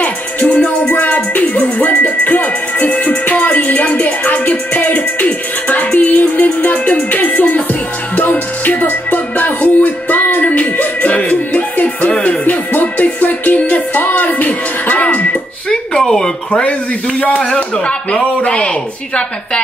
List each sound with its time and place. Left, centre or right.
0.0 s music: left
16.0 s a sound: centre
17.6 s speech: left